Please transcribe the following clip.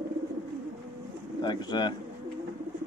Także.